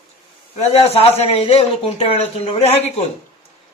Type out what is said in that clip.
ರಜಾ ಸಾಸಮೆ ಇದೆ, ಒಂದು ಕುಂಟೆಮೆಣ ತುಂಡು ಬಳಿ ಹಾಕಿಕೋದು.